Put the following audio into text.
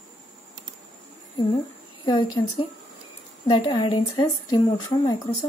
Remove. Here you can see that add-ins has removed from Microsoft.